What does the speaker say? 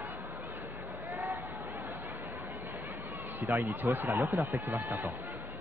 次第に調子が良くなってきましたと。